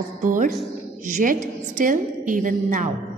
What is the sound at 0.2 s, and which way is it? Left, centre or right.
A woman's voice, right.